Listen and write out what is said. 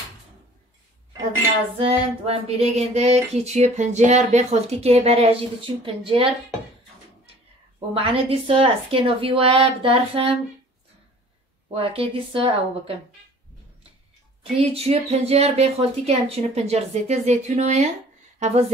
Ez mezin wan bîrêgên de kî çûye pincer bê xoltîkê berê ez jî diçûm pincer û mane dîsa ez kê novî we biderxim û ekê dîsa ew bikim. Kî çûye pincer bê xoltîkê em çûne pincer zêtê zeytûna ye. Heva.